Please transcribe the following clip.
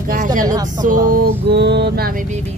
Gosh, that looks so good, mommy baby.